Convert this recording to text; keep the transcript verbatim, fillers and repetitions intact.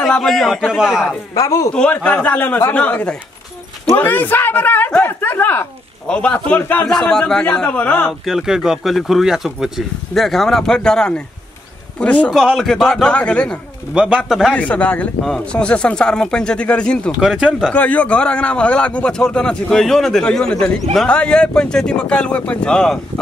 लाबलियो हम कथी करे खातिर? बाबू तोहर कर्जा लेना छै ना। पुलिस साहब रहे छै ना। हौ बा तोहर कर्जा लेना दिया देबो ना। केलकै गप कहली खुरुया चौक पर छी। देख हमरा फेर डरा ने पुलिस उ कहलकै बात भए गेलै ने। बात तऽ भए गेलै, भए गेलै। सौंसे संसार में पंचायती करै छी ने तू? करै छै ने तऽ कहियो घर अंगना में हगला गुबा छोड़ देना छी? कहियो ने देली, कहियो ने देली। हां ये पंचायती में काल्हि ओहि पंचायती।